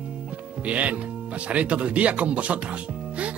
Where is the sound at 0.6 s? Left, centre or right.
Right.